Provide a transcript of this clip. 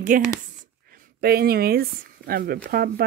Guess. But anyways, I have a pop.